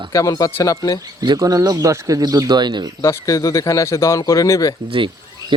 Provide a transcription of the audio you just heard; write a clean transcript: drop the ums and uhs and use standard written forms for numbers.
কেমন পাচ্ছেন আপনি? যে কোনো লোক 10 কেজি দুধ দোয়াই নেবে। 10 কেজি দুধ এখানে এসে দহন করে নিবে? জি।